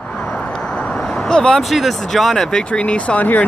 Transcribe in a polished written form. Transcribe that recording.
Hello Vamshi, this is John at Victory Nissan here in